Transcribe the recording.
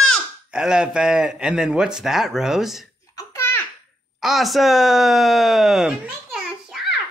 Elephant. And then what's that, Rose? A cat. Awesome! I'm making a shark.